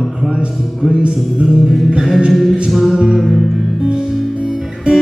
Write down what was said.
Christ of grace and love and guide you to my arms.